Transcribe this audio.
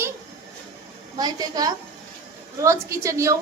माहितीये का, रोज किचन.